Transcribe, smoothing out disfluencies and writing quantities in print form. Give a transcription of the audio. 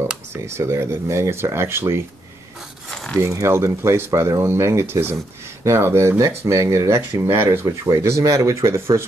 See, so there, the magnets are actually being held in place by their own magnetism. Now, the next magnet, it actually matters which way. It doesn't matter which way the first